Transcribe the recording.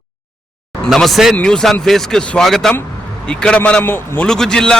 నమస్తే, news on face కి స్వాగతం. ఇక్కడ మనము ములుగు జిల్లా.